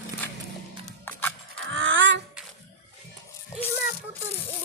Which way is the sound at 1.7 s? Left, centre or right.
Right.